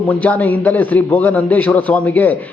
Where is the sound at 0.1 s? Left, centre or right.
Left.